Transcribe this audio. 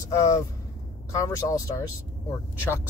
Of Converse All-Stars, or Chucks.